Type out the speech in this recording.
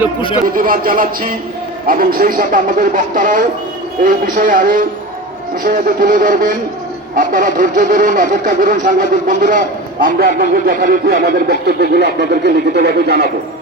প্রতিবাদ জানাচ্ছি এবং সেই সাথে আমাদের বক্তারাও এই বিষয়ে আরো বিষয়াদি তুলে ধরবেন। আপনারা ধৈর্য ধরুন, অপেক্ষা করুন সাংবাদিক বন্ধুরা, আমরা আপনাদের যথারীতি আমাদের বক্তব্যগুলো আপনাদেরকে লিখিতভাবে জানাবো।